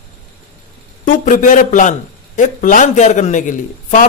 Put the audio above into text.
To prepare a plan, एक plan तैयार करने के लिए, फॉर।